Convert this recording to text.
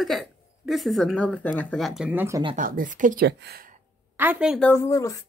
Look at this is another thing I forgot to mention about this picture. I think those little